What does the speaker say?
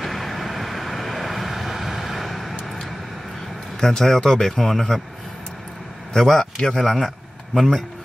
การใช้ auto brake hold นะครับ แต่ว่าเกียร์ถอยหลังอ่ะ มันไม่